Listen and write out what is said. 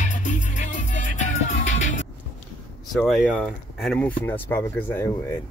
So I had to move from that spot because it